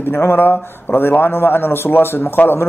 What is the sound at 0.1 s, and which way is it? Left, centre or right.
A man's voice, left.